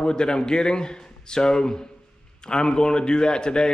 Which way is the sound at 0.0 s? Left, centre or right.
Left.